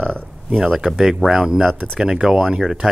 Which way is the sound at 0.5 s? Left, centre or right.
Centre.